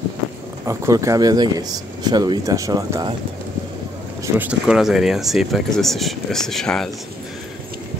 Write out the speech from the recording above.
Akkor kb. Az egész felújítás alatt állt. És most akkor azért ilyen szépek az összes ház.